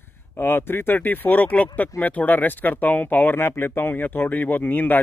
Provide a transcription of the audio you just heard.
3:30 4 o'clock तक मैं थोड़ा रेस्ट करता हूँ, पावर नैप लेता हूँ या थोड़ी बहुत नींद आ।